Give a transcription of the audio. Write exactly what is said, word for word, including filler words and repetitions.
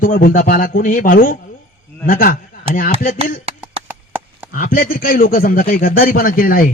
तुम्हाला बोलता पाला कोणीही भाळू नका. आणि आपल्यातील आपल्यातील काही लोक समजा काही गद्दारीपणा केलेला आहे.